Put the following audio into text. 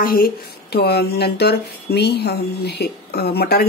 आहे. नंतर मी हे मटार.